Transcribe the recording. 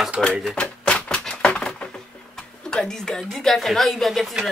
Score, AJ. Look at this guy. This guy cannot even get it right.